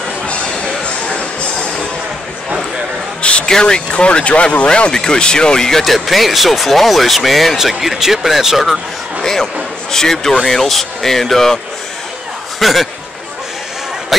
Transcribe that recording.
Scary car to drive around because, you know, you got that paint. It's so flawless, man. It's like, get a chip in that sucker. Damn. Shaved door handles. And I